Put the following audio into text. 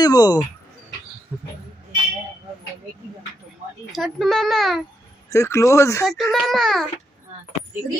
দিব। ছোট মামা। ক্লোজ। ছোট মামা।